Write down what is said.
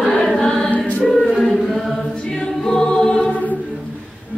I loved you more.